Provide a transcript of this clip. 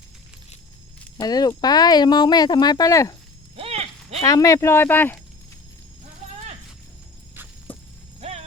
ไปเลยลูกไป มองแม่ทำไมไปเลย ตามแม่พลอยไป